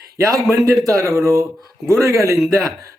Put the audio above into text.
ಯಾಕೆ ಬಂದಿರ್ತಾರವರು? ಗುರುಗಳಿಂದ.